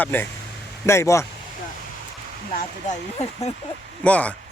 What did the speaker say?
เนี่ย ได้บ่ น่าจะได้ บ่